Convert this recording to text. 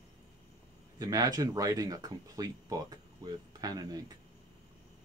Imagine writing a complete book with pen and ink.